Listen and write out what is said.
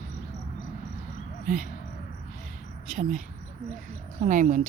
ชัดไหม ข้างในเหมือน